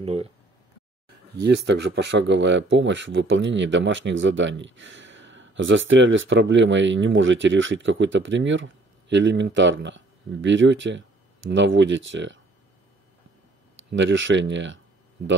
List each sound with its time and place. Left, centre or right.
0.0 s speech: right
1.3 s speech: right
13.8 s speech: right